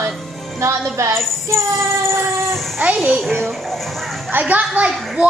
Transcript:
Not in the back. Yeah. I hate you. I got like one.